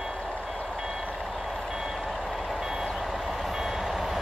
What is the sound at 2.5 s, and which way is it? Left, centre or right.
Reversing beeps, centre.